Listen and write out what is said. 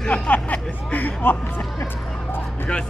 You guys.